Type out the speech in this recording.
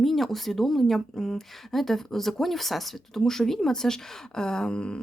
Усвідомлення, знаєте, законів Всесвіту. Тому що відьма — це ж.